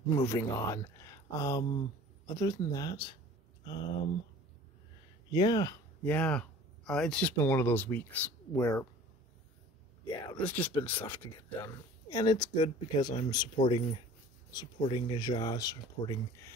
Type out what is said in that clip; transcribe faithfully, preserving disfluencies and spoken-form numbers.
Moving on. Um, other than that, um, yeah, yeah. Uh, it's just been one of those weeks where, yeah, there's just been stuff to get done. And it's good because I'm supporting, supporting Aja, supporting.